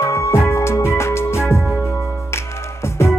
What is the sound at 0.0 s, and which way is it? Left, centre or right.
Music, left.